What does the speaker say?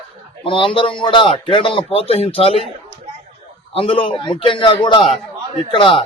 మనం అందరం కూడా క్రీడలను ప్రోత్సహించాలి. అందులో ముఖ్యంగా కూడా ఇక్కడ.